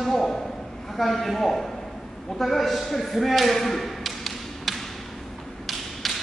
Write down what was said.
もかかり手もお互いしっかり攻め合いをする。